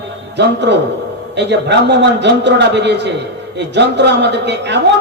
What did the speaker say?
যন্ত্র, এই যে ভ্রাম্যমাণ যন্ত্রটা বেরিয়েছে, এই যন্ত্র আমাদেরকে এমন।